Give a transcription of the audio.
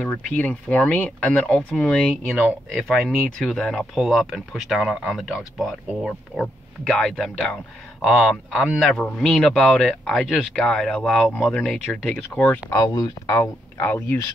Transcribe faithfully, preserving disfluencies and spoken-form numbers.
Repeating for me, and then ultimately, you know, if I need to, then I'll pull up and push down on, on the dog's butt or or guide them down. Um, I'm never mean about it. I just guide. I allow Mother Nature to take its course. I'll lose. I'll I'll use.